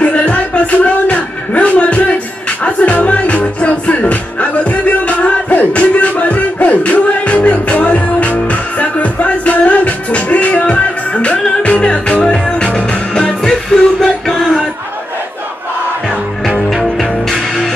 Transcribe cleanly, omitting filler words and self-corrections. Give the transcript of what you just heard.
You like Barcelona, Real Madrid, Arsenal, Man U, Chelsea. I go give you my heart, hey, give you body, hey, do anything for you. Sacrifice my life to be your wife. I'm gonna be there for you. But if you break my heart,